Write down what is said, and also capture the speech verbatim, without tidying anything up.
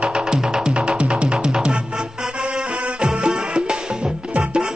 (no speech)